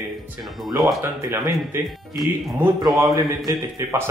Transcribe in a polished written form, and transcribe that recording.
Se nos nubló bastante la mente y muy probablemente te esté pasando.